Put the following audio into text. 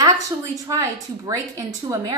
Actually tried to break into America.